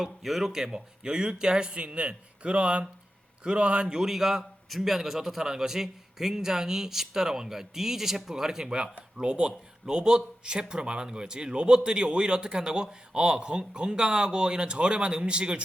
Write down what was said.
여유롭게 뭐 여유 있게 할 수 있는 그러한 요리가 준비하는 것이 어떻다라는 것이 굉장히 쉽다라고 하는 거야. These chef가 가리키는 뭐야? 로봇 셰프를 말하는 거겠지. 로봇들이 오히려 어떻게 한다고? 건강하고 이런 저렴한 음식을.